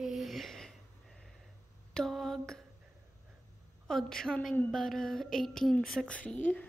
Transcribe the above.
A dog of Charming Butter 1860.